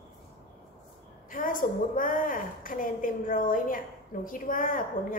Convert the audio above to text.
ถ้าสมมุติว่าคะแนนเต็ม100เนี่ยหนูคิดว่าผลงาน